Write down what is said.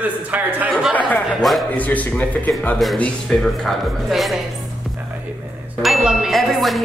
This entire time. What is your significant other's least favorite condiment? Mayonnaise. Yeah, I hate mayonnaise. I love mayonnaise. Everyone